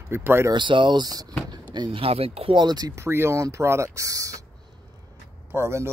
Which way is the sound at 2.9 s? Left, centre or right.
Right.